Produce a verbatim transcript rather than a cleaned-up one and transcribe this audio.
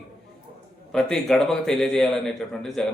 ప్రతి గడపకు తెలియజేయాలనేటటువంటి జగన్.